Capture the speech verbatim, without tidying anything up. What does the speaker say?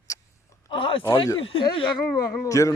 Al Aha sen gel. gibi. Ey akıllı akıllı. Gelin.